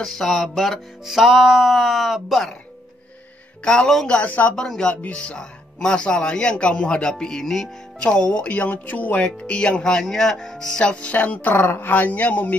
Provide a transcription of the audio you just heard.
Sabar, sabar. Kalau nggak sabar nggak bisa. Masalahnya yang kamu hadapi ini cowok yang cuek, yang hanya self-center, hanya memikirkan.